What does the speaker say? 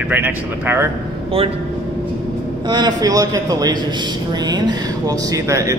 Right next to the power cord. And then if we look at the laser screen, we'll see that it